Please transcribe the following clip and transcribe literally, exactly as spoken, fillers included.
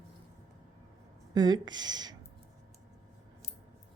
üç.